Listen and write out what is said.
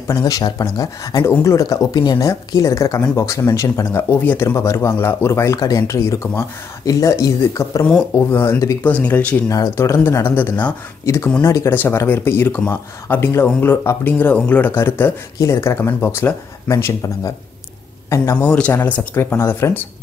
பண்ணுங்கள், ஷேர் பண்ணுங்கள். அண்ட் உங்களோட ஒப்பீனியனை கீழே இருக்கிற கமெண்ட் பாக்ஸில் மென்ஷன் பண்ணுங்கள். ஓவியா திரும்ப வருவாங்களா? ஒரு wild card entry இருக்குமா? இல்லை இதுக்கப்புறமும் இந்த பிக் பாஸ் நிகழ்ச்சி தொடர்ந்து நடந்ததுன்னா இதுக்கு முன்னாடி கிடைச்ச வரவேற்பு இருக்குமா? அப்படிங்கிற உங்களோட கருத்தை கீழே இருக்கிற கமெண்ட் பாக்ஸில் மென்ஷன் பண்ணுங்கள். அண்ட் நம்ம ஒரு சேனலை சப்ஸ்கிரைப் பண்ணாத ஃப்ரெண்ட்ஸ்.